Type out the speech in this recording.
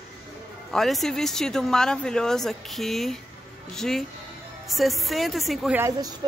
Olha esse vestido maravilhoso aqui de R$ 65.